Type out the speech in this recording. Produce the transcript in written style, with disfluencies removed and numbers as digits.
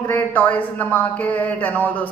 Grade toys in the market and all those.